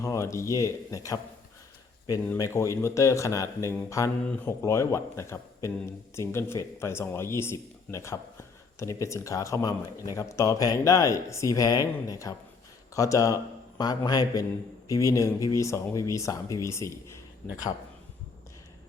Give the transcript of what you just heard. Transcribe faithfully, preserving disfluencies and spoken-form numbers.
ห้อดีเย่นะครับ เป็นไมโครอินเวอร์เตอร์ขนาด พันหกร้อย วัตต์นะครับ เป็น single phase ไฟ สองร้อยยี่สิบ นะครับ ตัวนี้เป็นสินค้าเข้ามาใหม่นะครับ ต่อแผงได้ สี่ แผงนะครับ เขาจะ mark มาให้เป็น พี วี หนึ่ง พี วี สอง พี วี สาม พี วี สี่ นะครับ